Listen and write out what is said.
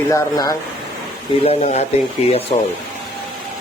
Pillar ng ating Kia Soul.